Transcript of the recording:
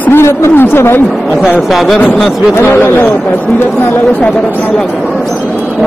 श्री रत्न नीचे भाई। अच्छा, सागर रत्ना श्री रत्ना अलग है। होता है, श्री रत्न अलग है, सागर रत्न अलग है।